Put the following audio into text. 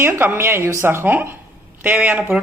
கம்மியாக யூஸ் ஆகும். தேவையான பொருட்கள்.